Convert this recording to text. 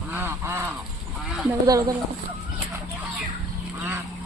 দাঁড়া দাঁড়া দাঁড়া।